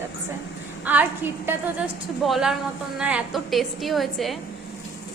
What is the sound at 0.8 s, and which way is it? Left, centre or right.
A woman's voice, centre.